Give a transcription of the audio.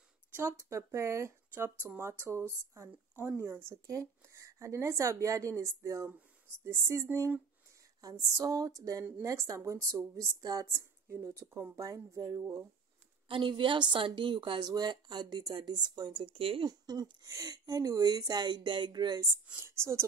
Chopped pepper, chopped tomatoes and onions, okay? And the next I'll be adding is the seasoning and salt. Then next I'm going to whisk that, to combine very well. And if you have sardine, you can as well add it at this point, okay? Anyways, I digress. So to